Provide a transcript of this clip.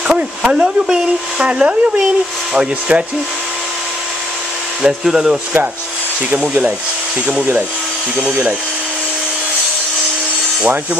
Come here. I love you, Beanie. I love you, Beanie. Oh, you're stretching? Let's do the little scratch so you can move your legs. So you can move your legs. So you can move your legs. Why aren't you